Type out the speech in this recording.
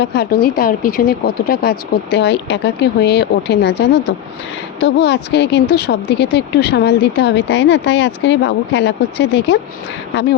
খাটুনি, তার পিছনে কতটা কাজ করতে হয়, একাকে হয়ে ওঠে না জানো তো। তবু আজকের কিন্তু সব দিকে তো একটু সামাল দিতে হবে, তাই না? তাই আজকের বাবু খেলা করছে দেখে আমি।